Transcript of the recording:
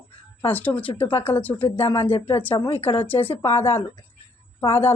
First చుట్టుపక్కల చూపిద్దామని చెప్పి వచ్చాము. ఇక్కడ వచ్చేసి పాదాలు.